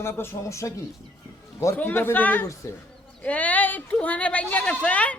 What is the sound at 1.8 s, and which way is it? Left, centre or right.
Speech, left.